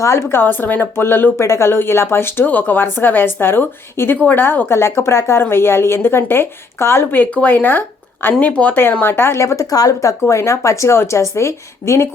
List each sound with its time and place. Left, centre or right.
0.0 s a woman's voice: left
9.6 s speech: left